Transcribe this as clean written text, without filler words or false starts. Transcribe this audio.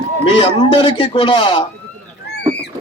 మీ అందరికీ కూడా.